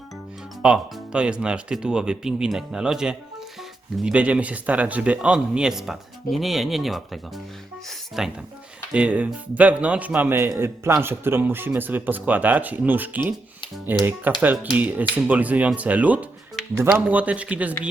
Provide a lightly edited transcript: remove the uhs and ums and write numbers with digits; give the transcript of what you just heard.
O, to jest nasz tytułowy pingwinek na lodzie. I będziemy się starać, żeby on nie spadł. Nie, nie, nie, nie, nie łap tego. Stań tam. Wewnątrz mamy planszę, którą musimy sobie poskładać, nóżki, kafelki symbolizujące lód, dwa młoteczki do zbijania.